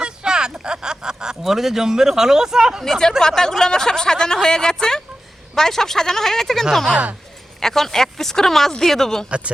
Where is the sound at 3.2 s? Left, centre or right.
Centre.